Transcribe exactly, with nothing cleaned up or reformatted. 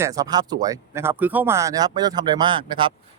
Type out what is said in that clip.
เนี่ยสภาพสวยนะครับ คือเข้ามานะครับไม่ต้องทำอะไรมากนะครับ